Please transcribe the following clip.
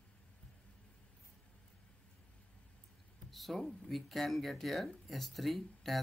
So we can get here S3